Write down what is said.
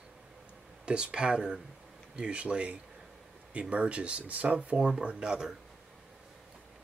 This pattern usually emerges in some form or another.